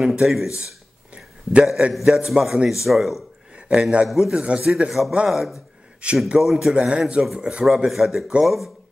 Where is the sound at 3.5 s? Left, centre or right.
Right.